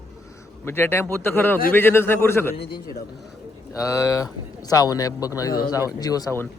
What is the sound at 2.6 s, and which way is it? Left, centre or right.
Speech, left.